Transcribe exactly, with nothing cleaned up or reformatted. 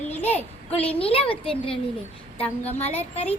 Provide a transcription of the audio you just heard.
குளி நிலவு தென்றலிலே தங்க மலர் பறி.